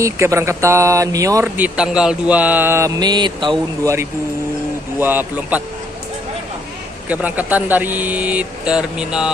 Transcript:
Keberangkatan Mior di tanggal 2 Mei tahun 2024. Keberangkatan dari Terminal